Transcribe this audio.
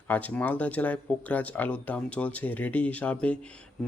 আজ মালদা জেলায় পোখরাজ আলুর দাম চলছে রেডি হিসাবে।